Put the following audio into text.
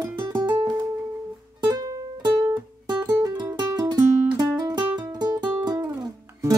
(no speech)